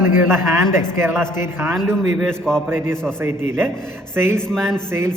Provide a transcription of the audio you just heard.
കീഴിലുള്ള Hantex Kerala State Handloom Weavers Cooperative സൊസൈറ്റിയിൽ salesman, sales.